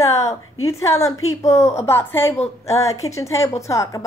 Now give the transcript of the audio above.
You telling people about kitchen table talk about.